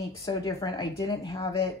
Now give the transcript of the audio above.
So different. I didn't have it.